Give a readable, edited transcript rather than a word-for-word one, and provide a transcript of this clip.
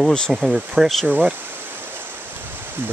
Was some kind of a press or what?